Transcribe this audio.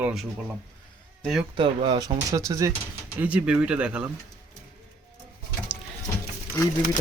শুরু করলাম। যাই হোক, তা সমস্যা হচ্ছে যে এই যে বেবিটা দেখালাম, এই বেবিটা।